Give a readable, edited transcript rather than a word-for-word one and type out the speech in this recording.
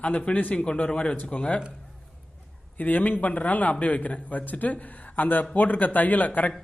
அந்த ஃபினிஷிங் கொண்டு வர மாதிரி வச்சுக்கோங்க. இது எம்மிங் பண்ணுறதுனால நான் அப்படியே வைக்கிறேன். வச்சுட்டு அந்த போட்டிருக்க தையலை கரெக்டாக.